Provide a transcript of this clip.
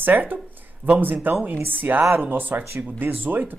Certo? Vamos então iniciar o nosso artigo 18.